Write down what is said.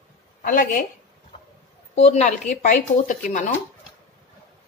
అలాగే పూర్ణాలకి పై పూతకి మనం